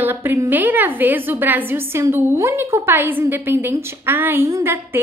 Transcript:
Pela primeira vez, o Brasil sendo o único país independente a ainda ter